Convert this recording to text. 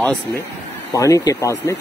पास में, पानी के पास में।